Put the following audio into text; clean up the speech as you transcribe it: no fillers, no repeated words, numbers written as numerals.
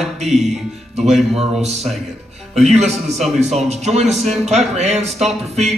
Be the way Merle sang it. But you listen to some of these songs, join us in, clap your hands, stomp your feet.